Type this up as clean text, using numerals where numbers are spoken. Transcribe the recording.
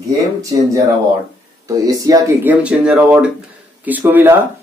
Game changer award. तो Asia के game changer award किसको मिला?